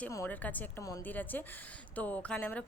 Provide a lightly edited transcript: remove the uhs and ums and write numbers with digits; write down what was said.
মোড়ের কাছে একটা মন্দির আছে, তো ওখানে আমরা।